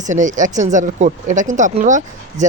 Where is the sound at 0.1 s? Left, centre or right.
Right.